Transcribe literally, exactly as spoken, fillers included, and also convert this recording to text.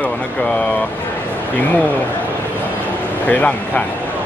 有那个荧幕可以让你看。